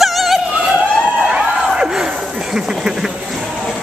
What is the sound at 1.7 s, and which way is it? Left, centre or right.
Battle cry, centre.